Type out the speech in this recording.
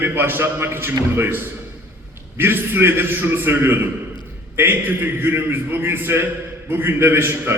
Başlatmak için buradayız. Bir süredir şunu söylüyordum. En kötü günümüz bugünse bugün de Beşiktaş.